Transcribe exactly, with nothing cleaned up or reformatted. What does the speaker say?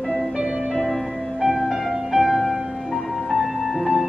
(no speech)